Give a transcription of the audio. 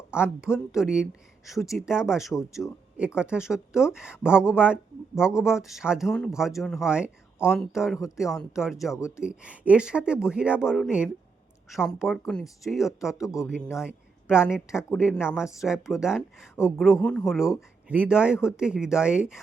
আভ্যন্তরীণ শুচিতা বা শৌচ। একথা সত্য, ভগবত সাধন ভজন হয় অন্তর হতে অন্তর জগতে। এর সাথে বহিরাবরণের সম্পর্ক নিশ্চয়ই তত গভীর নয়। প্রাণের ঠাকুরের নামাশ্রয় প্রদান ও গ্রহণ হল হৃদয় হতে হৃদয়ে।